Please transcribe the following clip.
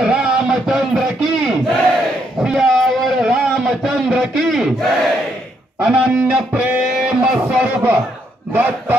रामचंद्र की, सियावर रामचंद्र की. अनन्य प्रेम स्वरूप दत्त.